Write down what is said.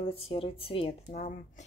Серый цвет. Нам